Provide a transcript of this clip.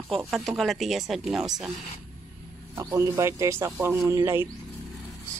Ako katong kalatiya sad nga usa. Akong gi-barter sa ako ang moonlight.